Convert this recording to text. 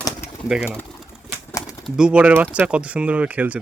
দেখে নাও, দুপরের বাচ্চা কত সুন্দরভাবে খেলছে।